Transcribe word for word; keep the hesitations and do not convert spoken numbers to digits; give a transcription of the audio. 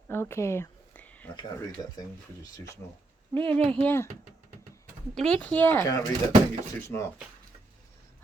โอเค I can't read that thing because it's too small. นี่เนี่ย here, read here. I can't read that thing, it's too small.